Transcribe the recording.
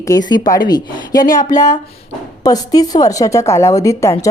के. C. Padvi यांनी आपल्या 35 वर्षाच्या कालावधीत त्यांच्या.